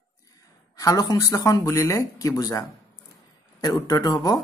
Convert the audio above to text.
সালোক সংশ্লেষণ বুলিলে কি বুজা? ইয়াৰ উত্তৰটো হ'ব।